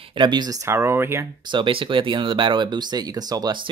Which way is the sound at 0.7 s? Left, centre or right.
Right.